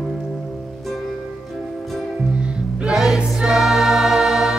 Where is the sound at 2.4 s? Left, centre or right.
Centre.